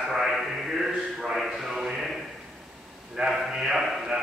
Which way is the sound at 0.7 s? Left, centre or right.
Centre.